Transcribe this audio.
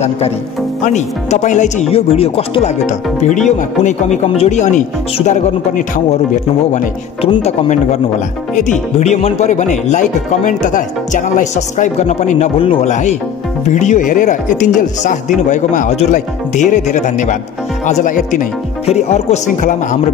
जानकारी। अनि तपाईलाई चाहिँ यो भिडियो कस्तो लाग्यो त? भिडियोमा कुनै कमी कमजोरी अनि सुधार गर्नुपर्ने ठाउँहरू भेट्नुभयो भने तुरुन्त कमेन्ट गर्नुहोला। यदि भिडियो मन पर्यो भने लाइक, कमेन्ट तथा च्यानललाई सब्स्क्राइब गर्न पनि नभुल्नुहोला है। भिडियो हेरेर यतिन्जेल साथ दिनुभएकोमा हजुरलाई धेरै धेरै धन्यवाद। आजलाई यति नै, फेरि अर्को श्रृङ्खलामा हाम्रो।